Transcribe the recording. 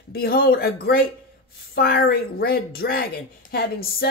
Behold, a great fiery red dragon, having